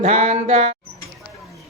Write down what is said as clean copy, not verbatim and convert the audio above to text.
ధాంత.